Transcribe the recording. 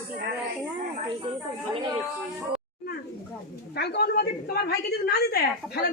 কালকে অনুমতি তোমার ভাইকে যদি না দিতে তাহলে।